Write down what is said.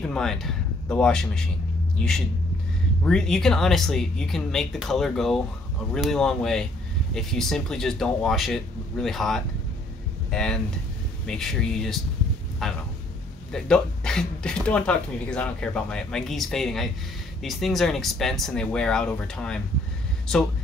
In mind the washing machine. You should you can honestly, you can make the color go a really long way if you simply just don't wash it really hot and make sure you just, I don't know, don't talk to me because I don't care about my gis fading. These things are an expense and they wear out over time. So.